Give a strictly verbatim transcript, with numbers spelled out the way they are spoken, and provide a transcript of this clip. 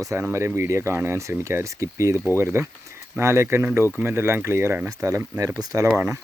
അവസാനം വരെയും വീഡിയോ കാണാൻ ശ്രമിക്കുക, സ്കിപ്പ് ചെയ്ത് പോകരുത്. നാലേക്കറിന് ഡോക്യുമെന്റ് എല്ലാം ക്ലിയറാണ്. സ്ഥലം നിരപ്പ് സ്ഥലമാണ്.